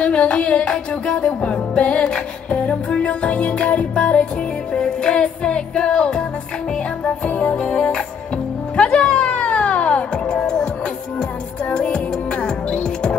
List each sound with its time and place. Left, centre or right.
0.0 s music: left
7.2 s music: left
11.7 s music: left